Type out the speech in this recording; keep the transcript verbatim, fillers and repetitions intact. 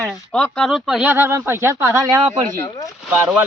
કોક કરવું જ પડશે સરપંચ, પૈસા જ પાછા લેવા પડશે. પારવા.